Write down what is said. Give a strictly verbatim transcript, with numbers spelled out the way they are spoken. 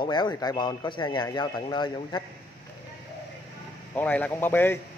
Béo thì trại bò có xe nhà giao tận nơi cho quý khách. Con này là con ba bê.